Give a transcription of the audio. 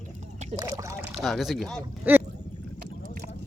হ্যাঁ, গেছে গিয়া।